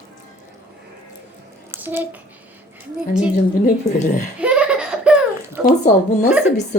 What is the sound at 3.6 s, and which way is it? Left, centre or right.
Speech, left.